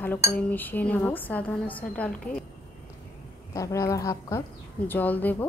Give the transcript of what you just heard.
ভালো করে মিশিয়ে নেব স্বাদ অনুসার ডাল के। তারপরে আবার হাফ কাপ জল দেব।